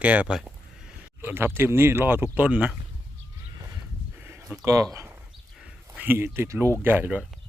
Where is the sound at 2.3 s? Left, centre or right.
Right.